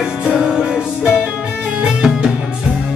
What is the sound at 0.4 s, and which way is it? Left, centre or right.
Music, centre.